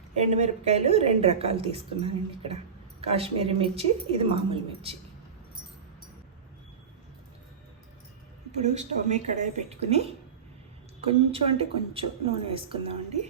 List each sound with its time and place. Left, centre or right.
0.2 s a woman's voice: right
8.6 s a woman's voice: right